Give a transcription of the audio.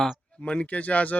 मणक्याचे आजार.